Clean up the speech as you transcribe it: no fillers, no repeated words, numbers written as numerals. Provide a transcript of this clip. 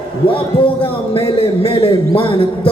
വാ പോകാം മേലെ മേലെ മാനത്തോ.